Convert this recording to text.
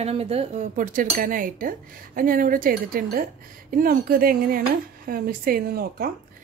വേണം ഇത് പൊടിച്ചെടുക്കാനായിട്ട്. അത് ഞാനിവിടെ ചെയ്തിട്ടുണ്ട്. ഇനി നമുക്കിത് എങ്ങനെയാണ് മിക്സ് ചെയ്യുന്നത് നോക്കാം.